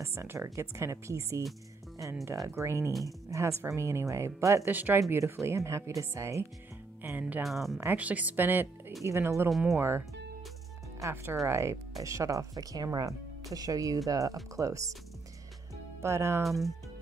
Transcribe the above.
The center gets kind of piecey and grainy. It has for me anyway. But this dried beautifully, I'm happy to say. And I actually spent it even a little more after I shut off the camera to show you the up close. But